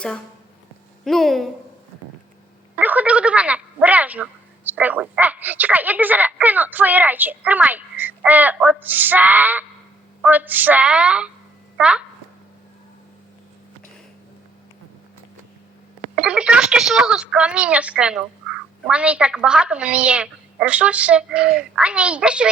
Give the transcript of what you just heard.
Ну. Ходи, ходи до мене, бережно. Спригуй. Чекай, я тобі зараз кину твої речі. Тримай. Оце, та? Я тобі трошки свого з каміння скину. У мене і так багато, у мене є ресурси. Аня, йди сюди.